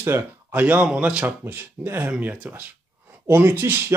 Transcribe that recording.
De ayağım ona çarpmış. Ne ehemmiyeti var? O müthiş.